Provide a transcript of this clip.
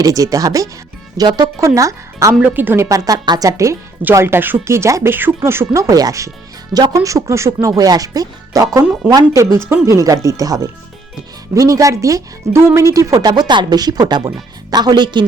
যেতে হবে যতক্ষণ না আমলকি ধনেপাতার আচারটে জলটা শুকিয়ে যায়, বেশ শুকনো শুকনো হয়ে আসে। যখন শুকনো শুকনো হয়ে আসবে তখন 1 table spoon vinegar দিতে হবে। ভিনিগার দিয়ে 2 মিনিটই ফোটাবো, তার বেশি ফোটাবো না, তাহলেই কিন্তু।